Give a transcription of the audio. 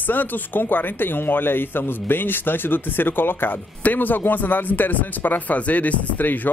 Santos com 41, olha aí, estamos bem distante do terceiro colocado. Temos algumas análises interessantes para fazer desses três jogos.